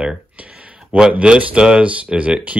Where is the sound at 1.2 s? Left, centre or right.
Right.